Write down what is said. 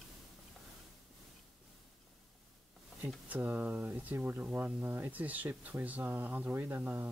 It will run. It is shipped with Android and